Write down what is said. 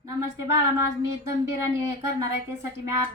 नमस्ते बाळांनो, आज मी दम बिर्याणी करणार आहे. त्यासाठी मी.